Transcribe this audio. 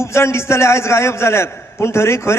खूब जाण दिसतले आयज गायब जाल्यात, पूण थंय खरें.